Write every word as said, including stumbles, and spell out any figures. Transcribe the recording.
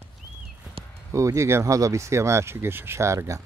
Úgy igen, hazaviszi a másik és a sárgát.